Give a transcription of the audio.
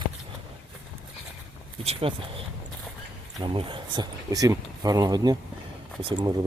І чекати на мир. Все. Усім гарного дня, усім миру.